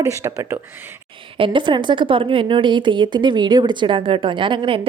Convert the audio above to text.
ഇഷ്ടപ്പെട്ടു. എന്റെ ഫ്രണ്ട്സൊക്കെ പറഞ്ഞു എന്നോട് ഈ തെയ്യത്തിന്റെ വീഡിയോ പിടിച്ചിടാൻ കേട്ടോ. ഞാനങ്ങനെ എന്റെ